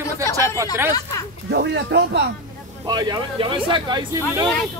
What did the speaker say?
Echar para atrás. Yo abrí la trompa. Vaya, ya me saca, ahí sí, mira.